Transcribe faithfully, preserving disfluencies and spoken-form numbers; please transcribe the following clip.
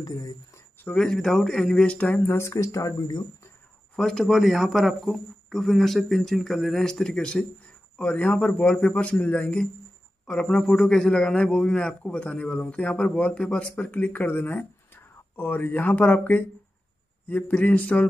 मिलती रहे। So guys, without any waste time let's get start video. First of all यहाँ पर आपको टू फिंगर से पिंच इन कर लेना है इस तरीके से, और यहाँ पर वॉलपेपर्स मिल जाएंगे और अपना फ़ोटो कैसे लगाना है वो भी मैं आपको बताने वाला हूँ। तो यहाँ पर वॉलपेपर्स पर क्लिक कर देना है और यहाँ पर आपके ये प्री इंस्टॉल।